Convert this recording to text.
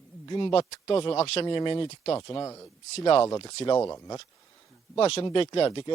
Gün battıktan sonra, akşam yemeğini yedikten sonra silah alırdık, silah olanlar. Başını beklerdik.